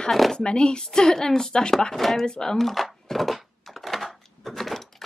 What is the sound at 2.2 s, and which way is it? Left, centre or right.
Speech, left.